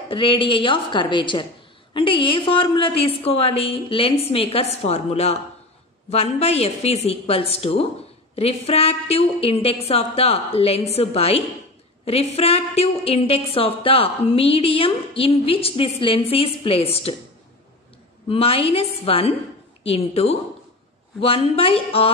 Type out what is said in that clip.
Radii of curvature. అంటే ఏ formula తీసుకోవాలి? Lens makers formula. 1 by F is equals to refractive index of the lens by refractive index of the medium in which this lens is placed, minus 1 into 1 by R.